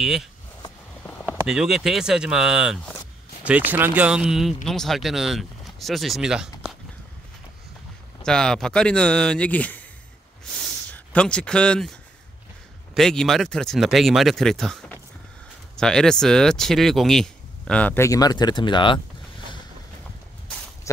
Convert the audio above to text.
네, 요게 돼 있어야지만 저희 친환경 농사할 때는 쓸 수 있습니다. 자, 바카리는 여기 덩치 큰 102마력 트랙터입니다. 102마력 트랙터. 자, LS7102 102마력 트랙터입니다.